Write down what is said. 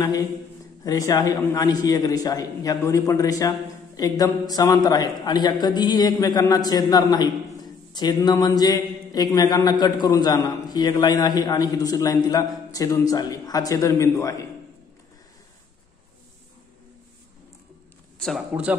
आहे, रेषा आहे आणि ही एक रेषा आहे. ह्या दोन्ही पण रेषा एकदम समांतर आहेत आणि ह्या कधीही एकमेकांना छेदणार नाहीत. छेदणं म्हणजे एकमेकांना कट करून जाणं. ही एक लाईन आहे आणि ही दुसरी लाईन तिला छेदून चालली. हा छेदन बिंदू आहे. चला पुढचा.